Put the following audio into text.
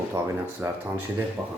Otağı ilə sizləri tanış edək. Baxın.